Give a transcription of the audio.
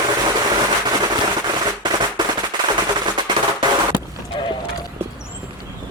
(no speech)